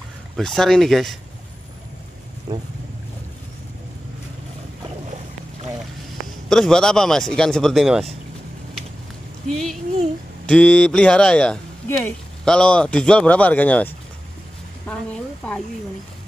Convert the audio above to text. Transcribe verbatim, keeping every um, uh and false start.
Besar ini, guys. Nih. Terus buat apa, Mas, ikan seperti ini, Mas? Diingu. Dipelihara ya? Nggih. Kalau dijual berapa harganya, Mas? Lima ewu payu ini.